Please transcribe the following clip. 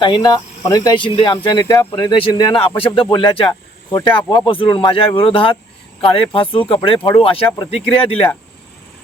ताईंना, प्रणितीताई शिंदे, आमच्या नेत्या प्रणितीताई शिंदे यांना अपशब्द बोलल्याच्या खोट्या अफवा पसरून माझ्या विरोधात काळे फासू, कपडे फाडू अशा प्रतिक्रिया दिल्या.